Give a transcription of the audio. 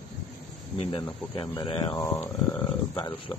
Mindennapok embere a városlakosság.